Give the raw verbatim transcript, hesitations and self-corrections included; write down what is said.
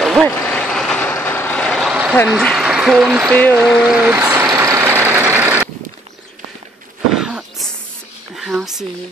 And cornfields, huts, houses.